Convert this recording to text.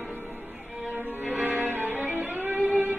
(no speech)